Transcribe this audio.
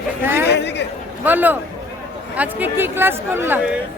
হ্যাঁ, বলো আজকে কি ক্লাস করলাম?